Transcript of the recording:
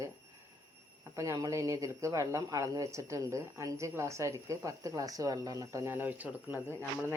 അപ്പോൾ നമ്മൾ ഇനി ഇതിലേക്ക് വെള്ളം അളന്ന് വെച്ചിട്ടുണ്ട്. 5 ഗ്ലാസ് അരിക്ക് 10 ഗ്ലാസ് വെള്ളമാണ് കേട്ടോ ഞാൻ ഒഴിച്ചു കൊടുക്കുന്നത്. നമ്മൾ.